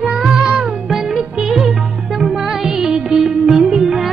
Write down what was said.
बन के समाएगी निंदिया।